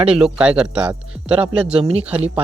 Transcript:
लोक काय करतात, तर आपल्या जमिनीखाली.